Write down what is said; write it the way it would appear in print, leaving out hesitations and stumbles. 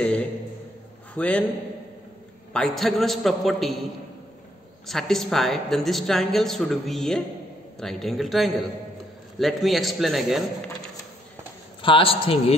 When Pythagoras property satisfied, then this triangle should be a right angle triangle. Let me explain again. First thing.